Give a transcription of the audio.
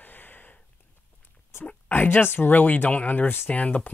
I just really don't understand the